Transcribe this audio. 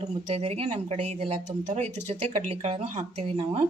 ಮುತ್ತೈದೆಯರಿಗೆ ನಮ್ಮ ಕಡೆ ಇದೆಲ್ಲ ತುಂಬ್ತಾರೋ. ಇದ್ರ ಜೊತೆ ಕಡ್ಲಿಕಾಳನ್ನು ಹಾಕ್ತೇವೆ ನಾವು.